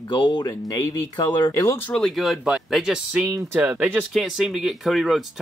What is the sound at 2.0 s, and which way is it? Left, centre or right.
Speech, centre.